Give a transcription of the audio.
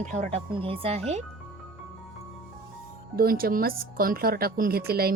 Cornflower टाकून घ्यायचा आहे. 2 चम्मच कॉर्नफ्लॉवर टाकून घेतलेला आहे.